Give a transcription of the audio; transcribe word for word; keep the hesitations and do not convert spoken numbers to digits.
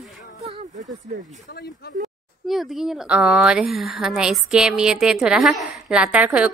और ᱚᱱᱟ ᱥᱠᱮᱢ ᱤᱭᱟᱹᱛᱮ ᱛᱷᱚᱲᱟ ᱞᱟᱛᱟᱨ ᱠᱷᱚᱡ।